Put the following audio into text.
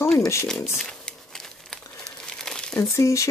Sewing machines. And see, she